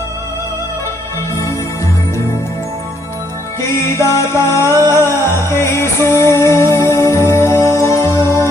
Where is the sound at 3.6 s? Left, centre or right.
Left.